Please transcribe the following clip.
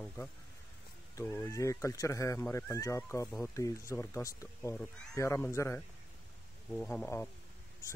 होगा। तो ये कल्चर है हमारे पंजाब का, बहुत ही ज़बरदस्त और प्यारा मंज़र है, वो हम आप।